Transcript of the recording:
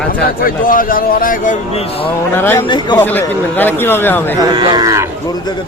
আচ্ছা আচ্ছা। কই 10 আর ওরাই কয় 20। ও, ওনারাই 20 হলে কিনবেন, তাহলে কিভাবে হবে? গরু দেখে।